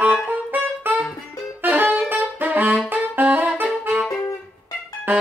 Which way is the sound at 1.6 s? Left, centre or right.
Right.